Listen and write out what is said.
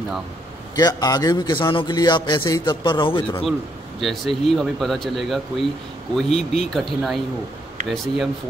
ना हो। क्या आगे भी किसानों के लिए आप ऐसे ही तत्पर रहोगे? बिल्कुल, जैसे ही हमें पता चलेगा कोई भी कठिनाई हो, वैसे ही हम।